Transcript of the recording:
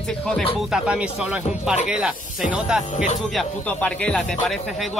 Hijo de puta, pa' mí solo es un parguela. Se nota que estudias, puto parguela. Te pareces Eduardo.